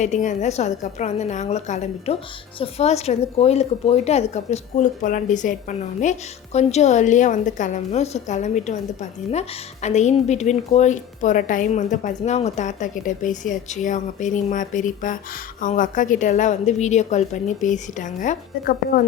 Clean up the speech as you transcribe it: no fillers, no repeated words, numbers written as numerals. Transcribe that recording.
எக்ஸைட்டிங்காக இருந்தது. ஸோ அதுக்கப்புறம் வந்து நாங்களும் கிளம்பிட்டோம். ஸோ ஃபர்ஸ்ட் வந்து கோயிலுக்கு போயிட்டு அதுக்கப்புறம் ஸ்கூலுக்கு போகலான்னு டிசைட் பண்ணோடனே கொஞ்சம் ஏர்லியாக வந்து கிளம்புனோம். ஸோ கிளம்பிட்டு வந்து பார்த்திங்கன்னா அந்த இன் பிட்வீன் கோயிலுக்கு போகிற டைம் வந்து பார்த்திங்கன்னா அவங்க தாத்தா கிட்டே பேசியாச்சு, அவங்க பெரியம்மா பெரியப்பா அவங்க அக்கா கிட்டேலாம் வந்து வீடியோ கால் பண்ணி பேசிட்டாங்க. அதுக்கப்புறம்.